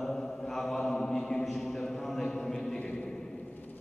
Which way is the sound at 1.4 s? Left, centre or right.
Centre.